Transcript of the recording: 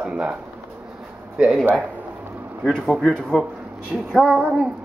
Than that. Yeah, anyway, beautiful, beautiful chicken.